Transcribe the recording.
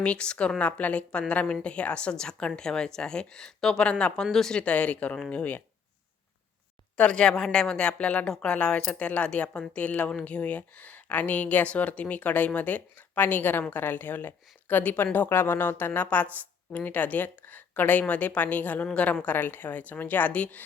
Mix करून आपल्याला एक 15 मिनटं हे असंच झाकण ठेवायचं आहे. तोपर्यंत आपण दुसरी तयारी करून घेऊया. तर ज्या भांड्यामध्ये आपल्याला ढोकळा लावायचा त्याला आधी आपण तेल लावून घेऊया आणि गॅसवरती मी कढईमध्ये पाणी गरम करायला ठेवलं आहे. कधी पण ढोकळा बनवताना 5 मिनिट आधी कढईमध्ये पाणी घालून गरम करायला ठेवायचं, म्हणजे आधी.